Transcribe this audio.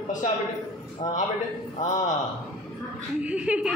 First ఆపెట్టు, ఆపెట్టు.